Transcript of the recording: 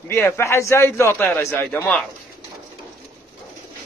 بيها فحل زايد لو طيره زايدة ما اعرف.